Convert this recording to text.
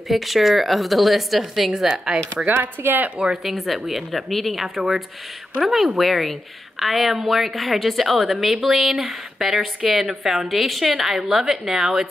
Picture of the list of things that I forgot to get or things that we ended up needing afterwards. What am I wearing? I am wearing, God, I just, oh, the Maybelline Better Skin Foundation. I love it now.